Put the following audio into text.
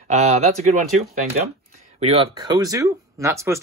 That's a good one too, Fangdom. We do have Kozu, not supposed